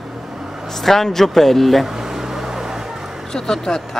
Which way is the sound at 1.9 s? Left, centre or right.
Centre.